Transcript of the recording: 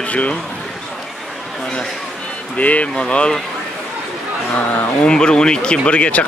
Mana bemalol 11, 12, 1gacha.